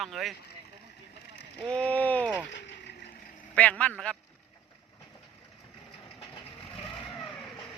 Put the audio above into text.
องเอ้ย โอ้ แป้งมันนะครับ